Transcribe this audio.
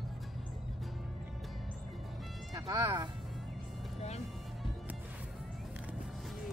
Haha. Run.